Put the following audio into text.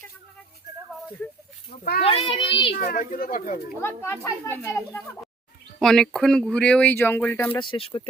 অনেকক্ষণ ঘুরেও এই জঙ্গলটা আমরা শেষ করতে।